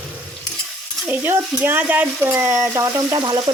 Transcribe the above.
এই যে পেঁয়াজ আর টমেটোটা ভালো করে।